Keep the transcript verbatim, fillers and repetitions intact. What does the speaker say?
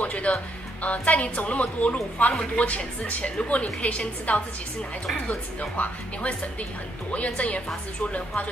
我觉得，呃，在你走那么多路、花那么多钱之前，如果你可以先知道自己是哪一种特质的话，你会省力很多。因为证严法师说，人花最。